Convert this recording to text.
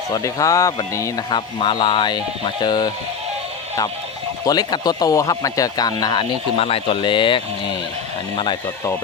สวัสดีครับวันนี้นะครับม้าลายมาเจอ กับตัวเล็กกับตัวโตครับมาเจอกันนะฮะอันนี้คือม้าลายตัวเล็กนี่อันนี้ม้าลายตัวโต